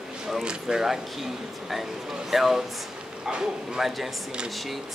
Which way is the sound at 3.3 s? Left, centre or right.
Right.